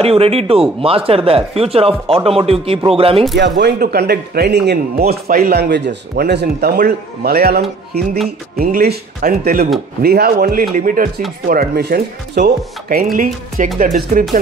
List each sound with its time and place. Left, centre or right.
0.0 s speech: right
3.3 s speech: right